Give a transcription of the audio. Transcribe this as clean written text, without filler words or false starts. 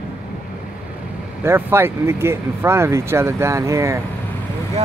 They're fighting to get in front of each other down here. Here we go.